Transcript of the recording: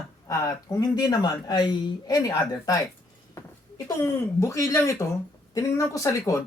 At kung hindi naman ay any other type. Itong bokilyang ito, tiningnan ko sa likod.